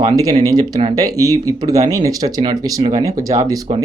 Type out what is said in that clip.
అందుకే నేను ఏం చెప్తున్నా అంటే ఇప్పుడు కానీ నెక్స్ట్ వచ్చే నోటిఫికేషన్లు కానీ ఒక జాబ్ తీసుకోండి.